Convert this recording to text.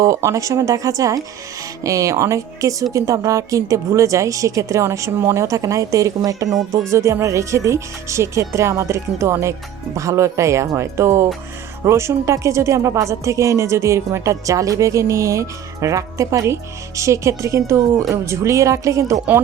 অনেক সময় দেখা যায় অনেক কিছু কিন্তু আমরা কিনতে ভুলে যাই, সেক্ষেত্রে অনেক সময় মনেও থাকে না। তো এরকম একটা নোটবুক যদি আমরা রেখে দিই, সেক্ষেত্রে আমাদের কিন্তু অনেক ভালো একটা ইয়া হয়। তো রসুনটাকে যদি আমরা বাজার থেকে এনে যদি এরকম একটা জালি ব্যাগে নিয়ে রাখতে পারি, সেক্ষেত্রে কিন্তু ঝুলিয়ে রাখলে কিন্তু।